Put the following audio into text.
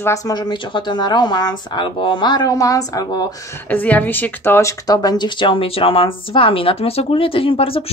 Z Was może mieć ochotę na romans, albo ma romans, albo zjawi się ktoś, kto będzie chciał mieć romans z Wami. Natomiast ogólnie tydzień bardzo